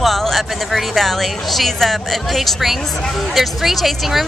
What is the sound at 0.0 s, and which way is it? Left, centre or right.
Speech, centre.